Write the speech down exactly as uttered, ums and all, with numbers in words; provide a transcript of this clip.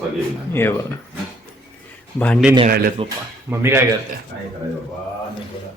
हे बघा, भांडे नाही राहिलेत पप्पा. मम्मी काय करते? काय करायचं बाबा, नाही.